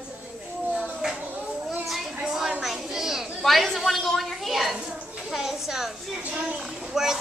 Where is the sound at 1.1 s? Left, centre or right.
Right.